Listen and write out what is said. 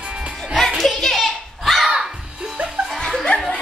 Let's kick it off!